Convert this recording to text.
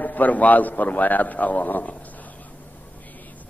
पर वाज फरमाया था वहां।